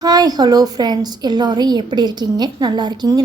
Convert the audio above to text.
Hi hello friends, எல்லோரும் எப்படி இருக்கீங்க? நல்லா இருக்கீங்க.